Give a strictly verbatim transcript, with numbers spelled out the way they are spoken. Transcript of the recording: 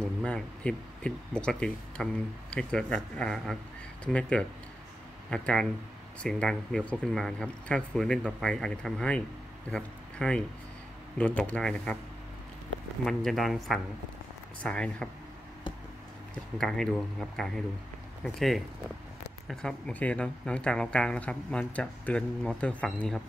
มุนมากผิดผิดปกติทำให้เกิดอาอาทำให้เกิด อาการเสียงดังเวลโครขึ้นมานะครับ ถ้าฝืนเล่นต่อไปอาจจะทำให้นะครับให้ โดนตกได้นะครับ มันจะดังฝั่ง ซ้ายนะครับ เดี๋ยวผมกางให้ดูนะครับกางให้ดูโอเค นะครับโอเคแล้วหลังจากเรากางแล้วครับ มันจะเตือนมอเตอร์ฝั่งนี้ครับ